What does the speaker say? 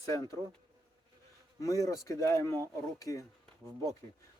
Центру ми розкидаємо руки в боки.